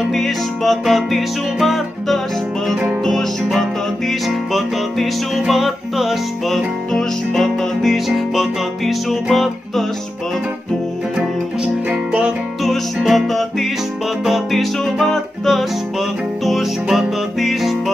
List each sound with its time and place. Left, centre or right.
0.1 s music: centre
11.1 s music: centre
12.6 s music: centre